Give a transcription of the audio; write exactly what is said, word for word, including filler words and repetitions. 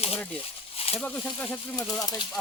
Variety आहे. हे बघू शकता शेतकरी मित्रांनो, आता एक.